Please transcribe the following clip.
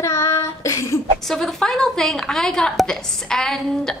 Ta-da! So for the final thing, I got this, and